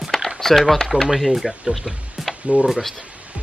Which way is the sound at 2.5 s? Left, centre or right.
Right.